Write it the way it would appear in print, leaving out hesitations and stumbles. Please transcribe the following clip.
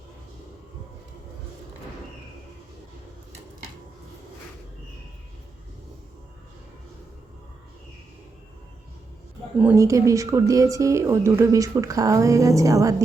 মুনিকে biscuit দিয়েছি, ও দুটো biscuit খাওয়া হয়ে গেছে, আবার।